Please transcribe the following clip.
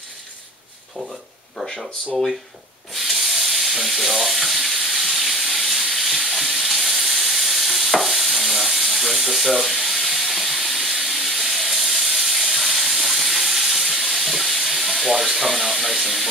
Pull the brush out slowly, rinse it off. I'm going to rinse this out. Water's coming out nice and